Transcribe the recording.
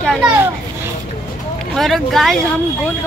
और गाइस हम गोल।